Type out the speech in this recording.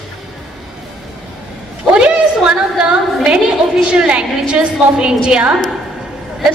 Odia is one of the many official languages of India.